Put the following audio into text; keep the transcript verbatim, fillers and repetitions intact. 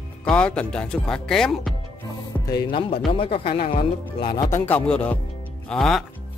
có tình trạng sức khỏe kém thì nấm bệnh nó mới có khả năng là nó, là nó tấn công vô được. Đó.